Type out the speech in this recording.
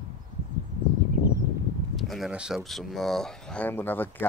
And then I sowed some more. I am going to have a